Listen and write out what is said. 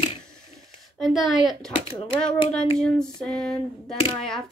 And then I talk to the railroad engines, and then I have